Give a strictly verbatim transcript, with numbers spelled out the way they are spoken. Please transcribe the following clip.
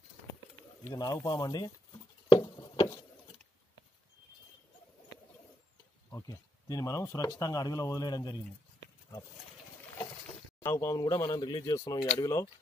ఇది నాగుపాము అండి. ఓకే, దీన్ని మనం సురక్షితంగా అడవిలో వదిలేయడం జరిగింది. నాగుపామును కూడా మనం రిలీజ్ చేస్తున్నాం ఈ అడవిలో.